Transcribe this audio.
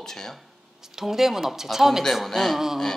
업체예요? 동대문 업체 아, 처음에. 동대문에? 응. 네.